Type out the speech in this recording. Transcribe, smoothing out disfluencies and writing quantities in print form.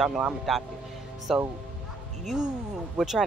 Y'all know I'm adopted. So you were trying